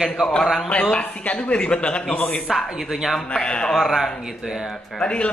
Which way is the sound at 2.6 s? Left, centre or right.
Centre.